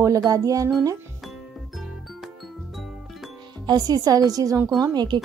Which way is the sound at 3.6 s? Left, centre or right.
Right.